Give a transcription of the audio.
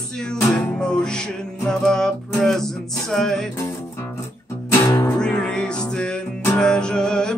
Sealed in motion of our present sight, released in pleasure.